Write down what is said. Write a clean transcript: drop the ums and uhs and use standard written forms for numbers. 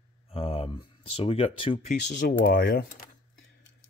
So we got two pieces of wire.